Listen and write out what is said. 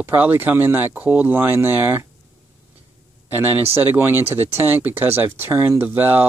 Probably come in that cold line there, and then instead of going into the tank, because I've turned the valve.